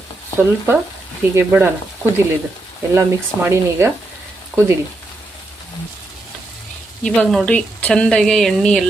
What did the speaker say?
ಸ್ವಲ್ಪ ಹೀಗೆ ಬಿಡೋಣ, ಕುದಿಲಿ ಇದು. ಎಲ್ಲ ಮಿಕ್ಸ್ ಮಾಡೀನಿ, ಈಗ ಕುದಿಲಿ. ಇವಾಗ ನೋಡ್ರಿ, ಚೆಂದಾಗೆ ಎಣ್ಣೆ ಎಲ್ಲ.